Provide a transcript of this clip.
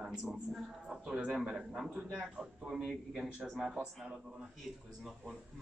Láncon fut. Attól, hogy az emberek nem tudják, attól még igenis ez már használatban van a hétköznapon.